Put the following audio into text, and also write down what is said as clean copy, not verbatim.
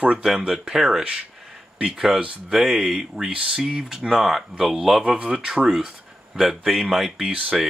For them that perish, because they received not the love of the truth, that they might be saved.